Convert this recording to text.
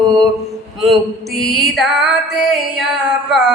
ಮುಕ್ತಿದಾತೆಯ.